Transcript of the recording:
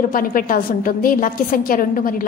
పని పెట్టాల్సి ఉంటుంది. లక్కీ సంఖ్య 2 మరియు.